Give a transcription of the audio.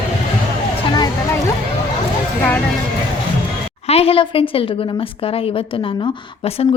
ಚೆನ್ನಾಯ್ತಲ್ಲ ಇದು garden. Hi, hello friends, ಎಲ್ರಿಗೂ ನಮಸ್ಕಾರ. ಇವತ್ತು ನಾನು.